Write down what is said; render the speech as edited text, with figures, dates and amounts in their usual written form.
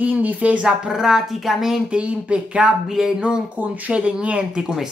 In difesa praticamente impeccabile, non concede niente come